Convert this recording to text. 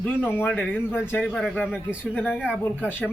2 নং ওয়ার্ডের ইন্দুয়াল চারিপাড়া গ্রামে কিছুদিন আগে আবুল কাশেম